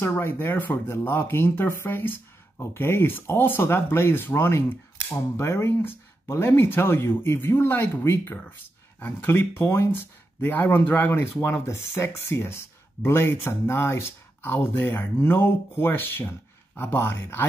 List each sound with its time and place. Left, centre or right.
0.0 s speech: left